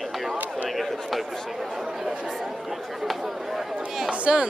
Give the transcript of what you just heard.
Hear the thing if it's focusing or not. Son.